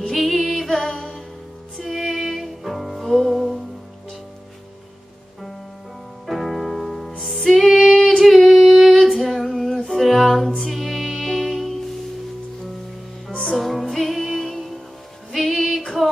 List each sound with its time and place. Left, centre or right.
0.1 s music: centre
6.2 s music: centre
8.5 s female singing: centre
9.8 s music: centre
13.3 s music: left
13.6 s music: centre